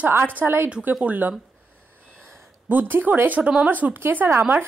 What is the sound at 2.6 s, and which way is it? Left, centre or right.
Speech, right.